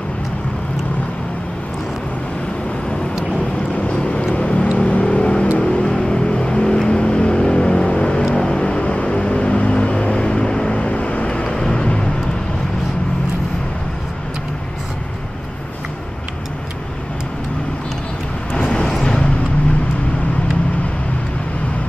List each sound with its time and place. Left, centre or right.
3.9 s vehicle: left